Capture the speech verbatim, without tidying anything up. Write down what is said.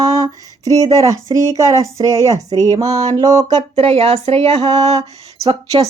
శ్రీధరః శ్రీకరః శ్రేయః Shriman లోకత్రయాశ్రయః. Swachh.